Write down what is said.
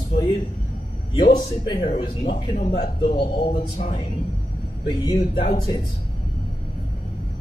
For you. Your superhero is knocking on that door all the time, but you doubt it.